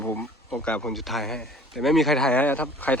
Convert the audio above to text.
ผมโอกาสผมจะถ่ายให้ แต่ไม่มีใครถ่ายให้ถ้าใคร